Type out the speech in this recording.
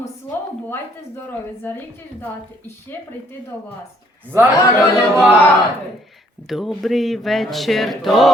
Слово, бувайте здорові, за рік діждати і ще прийти до вас. Заколядувати! Добрий вечір.